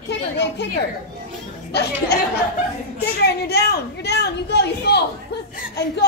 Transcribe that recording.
Kick her, Gabe, kick her. Kick her and you're down. You're down. You go, you fall. And go.